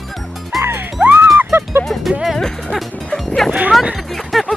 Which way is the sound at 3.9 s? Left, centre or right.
Centre.